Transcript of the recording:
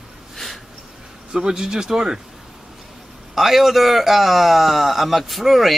So what'd you just order? I order a McFlurry.